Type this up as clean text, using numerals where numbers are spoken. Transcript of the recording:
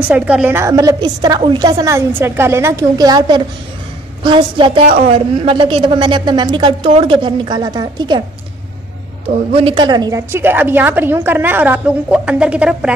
Insert कर लेना, मतलब इस तरह उल्टा सा ना इंसर्ट कर लेना, क्योंकि यार फिर फंस जाता है। और मतलब कि एक दफ़ा मैंने अपना मेमोरी कार्ड तोड़ के फिर निकाला था, ठीक है, तो वो निकल रहा नहीं था, ठीक है। अब यहाँ पर यूँ करना है और आप लोगों को अंदर की तरफ प्रेस।